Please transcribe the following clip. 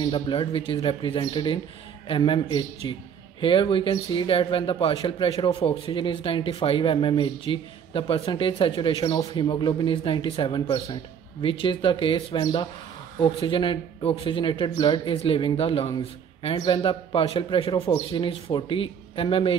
In the blood, which is represented in mmHg. Here we can see that when the partial pressure of oxygen is 95 mmHg, the percentage saturation of hemoglobin is 97%, which is the case when the oxygenated blood is leaving the lungs. And when the partial pressure of oxygen is 40 mmHg,